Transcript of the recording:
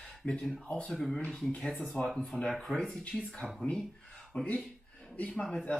Mit den außergewöhnlichen Käsesorten von der Crazy Cheese Company. Und ich mache jetzt erst.